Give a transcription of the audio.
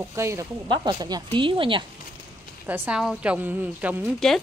Một cây là có một bắp là cả nhà, phí quá nhỉ. Tại sao trồng trồng muốn chết.